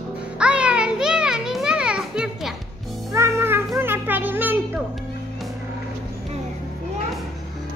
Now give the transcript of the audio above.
Hoy es el Día de la Niña de la Ciencia. Vamos a hacer un experimento.